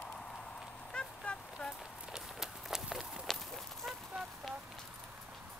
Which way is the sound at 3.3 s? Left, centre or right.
Centre.